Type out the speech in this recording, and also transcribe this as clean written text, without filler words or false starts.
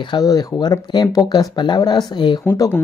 Dejado de jugar en pocas palabras, junto con